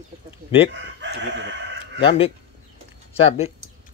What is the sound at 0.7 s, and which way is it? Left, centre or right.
Chicken, right.